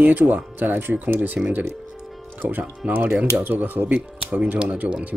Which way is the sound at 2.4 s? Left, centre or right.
Right.